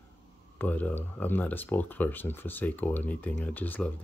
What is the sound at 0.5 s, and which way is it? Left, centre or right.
Speech, centre.